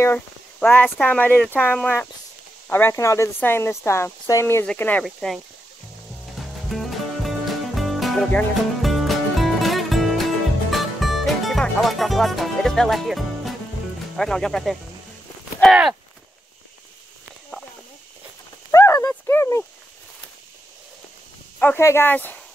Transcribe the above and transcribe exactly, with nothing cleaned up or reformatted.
Last time I did a time lapse. I reckon I'll do the same this time. Same music and everything. Little journey or something. You're fine. I walked across it lots of times. It just fell last year. I reckon I'll jump right there. Ah! Ah, that scared me. Okay, guys.